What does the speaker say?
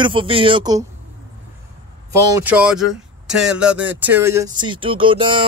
Beautiful vehicle, phone charger, tan leather interior, seats do go down.